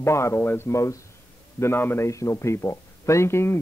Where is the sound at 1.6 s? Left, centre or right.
Left.